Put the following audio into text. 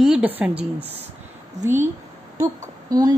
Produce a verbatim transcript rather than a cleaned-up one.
Different genes. We took only.